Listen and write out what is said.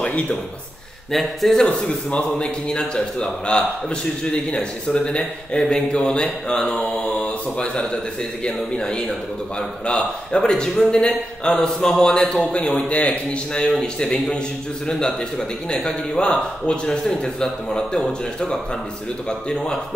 がいいと思います。ね、先生もすぐスマホね、気になっちゃう人だから、やっぱ集中できないし、それでね、勉強をね、疎開されちゃって成績が伸びないなんてことがあるから、やっぱり自分でね、スマホはね、遠くに置いて気にしないようにして勉強に集中するんだっていう人ができない限りは、お家の人に手伝ってもらって、お家の人が管理するとかっていうのは、